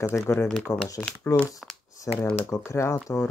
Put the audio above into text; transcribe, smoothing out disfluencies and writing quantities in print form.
Kategoria wiekowa 6+, seria Lego Creator.